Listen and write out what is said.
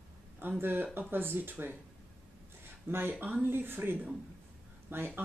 On the opposite way. My only freedom, my